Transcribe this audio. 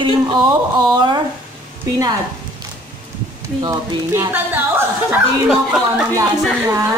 Cream O or peanut? So, peanut. Pita daw. Sabihin mo kung anong lasa niya.